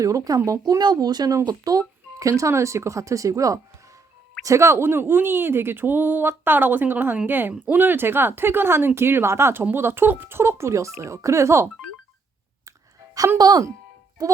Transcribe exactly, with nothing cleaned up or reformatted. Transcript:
이렇게 한번 꾸며보시는 것도 괜찮으실 것 같으시고요. 제가 오늘 운이 되게 좋았다라고 생각을 하는 게 오늘 제가 퇴근하는 길마다 전부 다 초록, 초록불이었어요. 그래서 한번